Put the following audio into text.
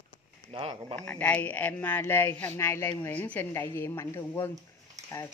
Đó là con bấm. Đây em Lê, hôm nay Lê Nguyễn xin đại diện Mạnh Thường Quân.